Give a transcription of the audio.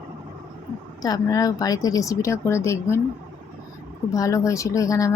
তো আপনারা বাড়িতে রেসিপিটা করে দেখবেন, খুব ভালো হয়েছিল। এখানে আমার।